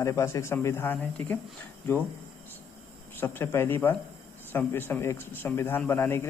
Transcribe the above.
हमारे पास एक संविधान है, ठीक है, जो सबसे पहली बार एक संविधान बनाने के लिए।